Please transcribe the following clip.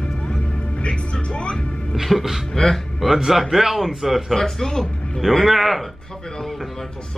Nichts zu tun? Ne? Was sagt der uns, Alter? Sagst du? Junge! Kaffee da oben und dann Croissant.